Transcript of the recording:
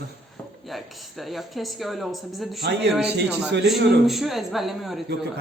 Ya işte ya keşke öyle olsa. Bize düşünmeyi Hayır, şey için öğretmiyorlar. söylemiyorum. Düşünülmüşü ezberlemeyi öğretiyorlar. Yok yok.